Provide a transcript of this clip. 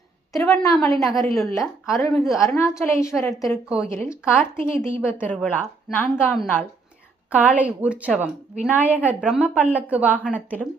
திருவண்ணாமலை நகரிலுள்ள அருள்மிகு அருணாச்சலேஸ்வரர் திருக்கோயிலில் கார்த்திகை தீப திருவிழா 4ஆம் நாள் காலை உற்சவம். விநாயகர் பிரம்ம பல்லக்கு வாகனத்திலும்